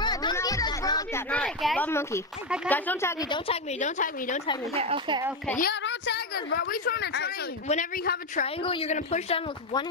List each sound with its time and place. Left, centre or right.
0.0 s a sound: centre
1.9 s a woman's voice: centre
3.8 s a woman's voice: left
4.7 s speech: right
5.6 s a woman's voice: left
7.6 s a woman's voice: left
8.6 s speech: left